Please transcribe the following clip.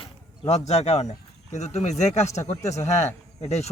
লজ্জার কারণে। কিন্তু তুমি যে কাজটা করতেছো, হ্যাঁ, এটাই।